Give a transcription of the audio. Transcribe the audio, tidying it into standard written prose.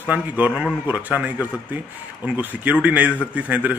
की गवर्नमेंट उनको रक्षा नहीं कर सकती, उनको सिक्योरिटी नहीं दे सकती सही तरीके।